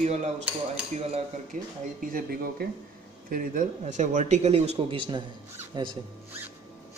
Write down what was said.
वाला उसको आईपी वाला करके आईपी से भिगो के फिर इधर ऐसे वर्टिकली उसको घिसना है ऐसे।